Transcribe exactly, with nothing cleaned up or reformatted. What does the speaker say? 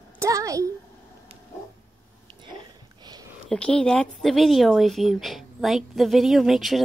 Die. Okay, that's the video. If you like the video, make sure to